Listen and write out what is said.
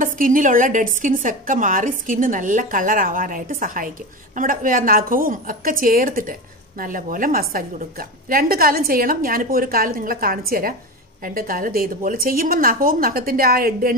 സ്കിന്നിലുള്ള dead skins ഒക്കെ മാറി skin നല്ല കളർ ആവാനായിട്ട് സഹായിക്കും. നമ്മുടെ നഖവും ഒക്കെ ചേർത്തിട്ട് നല്ലപോലെ മസാജ് കൊടുക്കുക. രണ്ട് കാലം ചെയ്യണം. ഞാനിപ്പോൾ ഒരു കാലം നിങ്ങളെ കാണിച്ചു തരാം. രണ്ട് കാലം ദേ ഇതുപോലെ ചെയ്യുമ്പോൾ നഖവും നഖത്തിന്റെ ആ.